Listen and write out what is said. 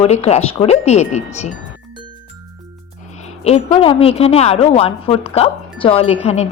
করে ক্রাশ করে দিয়ে দিচ্ছি। এরপর আমি এখানে আরও 1/4 কাপ জল এখানে।